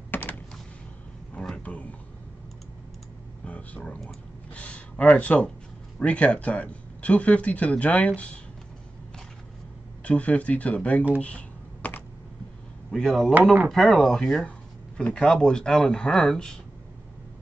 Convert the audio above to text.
All right, boom. No, that's the wrong one. All right, so recap time. 250 to the Giants. 250 to the Bengals. We got a low number parallel here for the Cowboys, Allen Hurns.